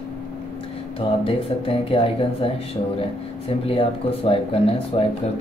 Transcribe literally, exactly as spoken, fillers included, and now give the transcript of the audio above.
तो आप देख सकते हैं कि आइकन्स हैं, शो हो रहे हैं। सिंपली आपको स्वाइप करना है। स्वाइप करते।